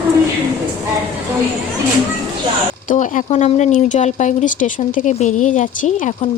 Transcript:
তো এখন আমরা নিউ জলপাইগুড়ি স্টেশন থেকে বেরিয়ে যাচ্ছি। এখন।